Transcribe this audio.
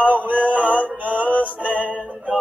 Will understand.